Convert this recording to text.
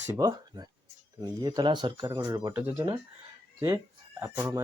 ଆସିବ ନାହିଁ। ତେଣୁ ଇଏ ଥିଲା ସରକାରଙ୍କର ଗୋଟେ ବଡ଼ ଯୋଜନା ଯେ ଆପଣମାନେ।